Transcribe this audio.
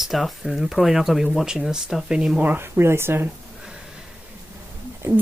Stuff, and I'm probably not going to be watching this stuff anymore really soon.